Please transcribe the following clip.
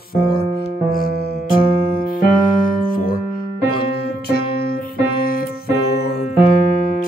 4, 1, 2, 3, 4, 1, 2, 3, 4, 1.